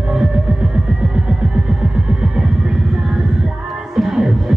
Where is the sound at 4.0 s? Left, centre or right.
Centre.